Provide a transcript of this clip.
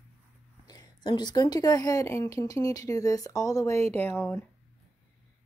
So I'm just going to go ahead and continue to do this all the way down.